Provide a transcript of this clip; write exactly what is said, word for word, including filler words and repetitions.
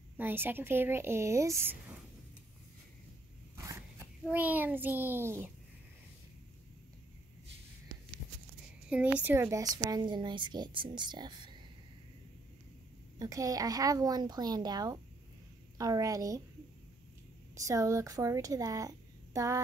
My second favorite is Ramsey. And these two are best friends in my skits and stuff. Okay, I have one planned out already, so look forward to that. Bye.